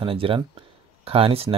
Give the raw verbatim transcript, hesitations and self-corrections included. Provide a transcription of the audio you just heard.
Sana jiran kaanis.